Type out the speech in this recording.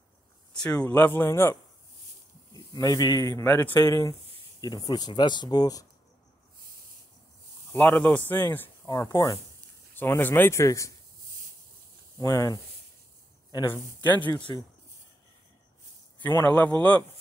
To leveling up. Maybe meditating, eating fruits and vegetables. A lot of those things are important. So in this matrix, in this Genjutsu, if you want to level up,